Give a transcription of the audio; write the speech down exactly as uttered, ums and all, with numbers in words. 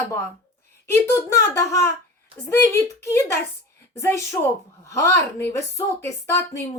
І тут надо, га, з невідкидась зайшов гарний, високий, статний.